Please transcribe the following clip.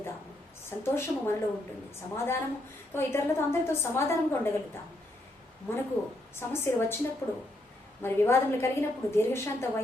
సంతోషము మనలో ఉంటుంది. సమాధానముతో ఇతరులతో అందరితో సమాధానంగా ఉండగలుగుతాము. మనకు సమస్యలు వచ్చినప్పుడు, మరి వివాదములు కలిగినప్పుడు దీర్ఘశాంత.